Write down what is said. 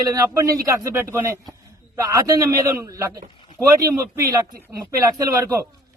అప్పటి నుంచి కక్ష పెట్టుకుని అతని మీద 1,30,00,000 వరకు.